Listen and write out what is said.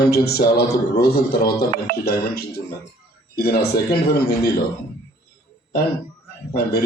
Dimensions, చాలా రోజుల తర్వాత మంచి డైమెన్షన్స్ ఉన్నాయి. ఇది నా సెకండ్ ఫిల్మ్ హిందీలో and I'm very.